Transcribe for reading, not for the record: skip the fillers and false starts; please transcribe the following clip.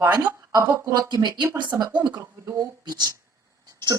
баню або короткими імпульсами у мікрохвильову піч. Щоб